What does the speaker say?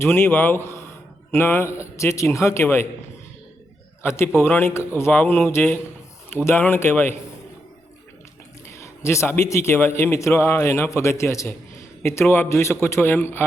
જૂની વાવના જે ચિહ્ન કહેવાય, અતિ પૌરાણિક વાવનું જે ઉદાહરણ કહેવાય, જે સાબિતી કહેવાય, એ મિત્રો આ એના પગથિયા છે. મિત્રો, આપ જોઈ શકો છો એમ.